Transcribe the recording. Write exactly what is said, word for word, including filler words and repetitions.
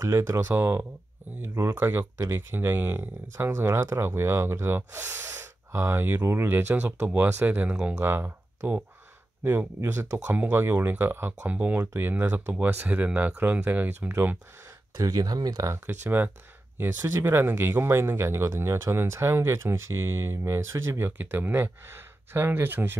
근래 들어서 롤 가격들이 굉장히 상승을 하더라고요. 그래서 아, 이 롤을 예전서부터 모았어야 되는 건가. 또 근데 요새 또 관봉 가격이 올리니까 아, 관봉을 또 옛날서부터 모았어야 되나 그런 생각이 좀, 좀 들긴 합니다. 그렇지만 예, 수집이라는 게 이것만 있는 게 아니거든요. 저는 사형제 중심의 수집이었기 때문에 사형제 중심.